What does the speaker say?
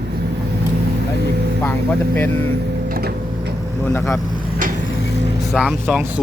และอีกฝั่งก็จะเป็น นู่นนะครับ 320